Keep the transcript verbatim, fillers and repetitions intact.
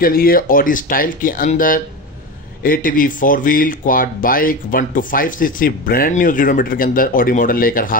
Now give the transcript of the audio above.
के लिए Audi style के अंदर A T V four wheel quad bike one two five C C brand new zero meter के अंदर ऑडी model लेकर।